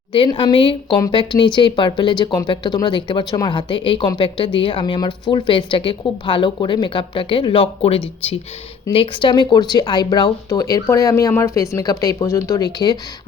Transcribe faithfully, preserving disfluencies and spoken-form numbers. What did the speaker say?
দেন আমি কম্প্যাক্ট নিয়েছি, এই পার্পেলের যে কম্প্যাক্টটা তোমরা দেখতে পাচ্ছ আমার হাতে, এই কম্প্যাক্টটা দিয়ে আমি আমার ফুল ফেসটাকে খুব ভালো করে মেকআপটাকে লক করে দিচ্ছি। নেক্সট আমি করছি আইব্রাউ। তো এরপরে আমি আমার ফেস মেকআপটা এই পর্যন্ত রেখে।